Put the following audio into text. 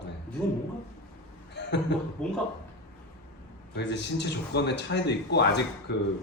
네. 니네 뭔가? 뭔가? 이제 신체 조건의 차이도 있고 아직 그.